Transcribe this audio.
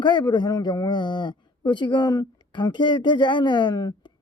가입으로 해놓은 경우에 요 지금 강퇴되지 않은